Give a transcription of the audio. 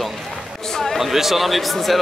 Man will schon am liebsten selber.